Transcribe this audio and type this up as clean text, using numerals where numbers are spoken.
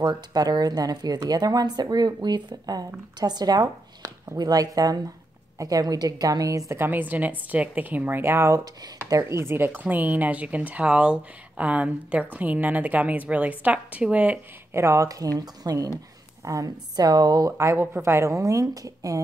Worked better than a few of the other ones that we've tested out. We like them. Again, we did gummies. The gummies didn't stick. They came right out. They're easy to clean, as you can tell. They're clean. None of the gummies really stuck to it. It all came clean. So I will provide a link in